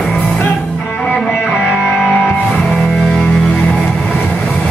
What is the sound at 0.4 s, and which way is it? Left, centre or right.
Music, left.